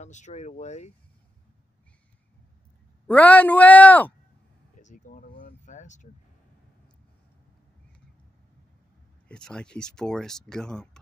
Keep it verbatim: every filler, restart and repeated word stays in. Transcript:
The straightaway. Run, Will! Is he going to run faster? It's like he's Forrest Gump.